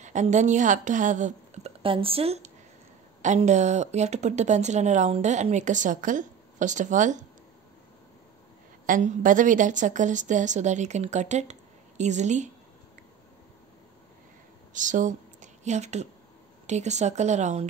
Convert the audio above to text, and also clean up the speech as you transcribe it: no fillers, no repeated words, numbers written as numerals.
And then you have to have a pencil, and you have to put the pencil on a rounder and make a circle first of all. And by the way, that circle is there so that you can cut it easily. So you have to take a circle around.